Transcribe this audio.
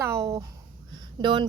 เรา โดน